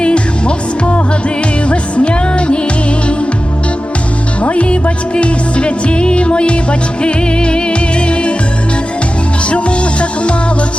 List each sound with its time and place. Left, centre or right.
0.0 s music: left
4.4 s music: left
9.5 s music: left